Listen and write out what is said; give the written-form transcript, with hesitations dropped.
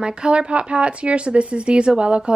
My ColourPop palettes here. So this is the Zoella